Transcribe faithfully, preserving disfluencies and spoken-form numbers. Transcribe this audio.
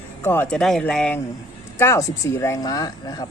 ก็จะได้แรง เก้าสิบสี่ แรงม้านะครับ